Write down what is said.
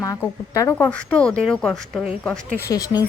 মা কুকুরটারও কষ্ট, ওদেরও কষ্ট, এই কষ্টের শেষ নেই।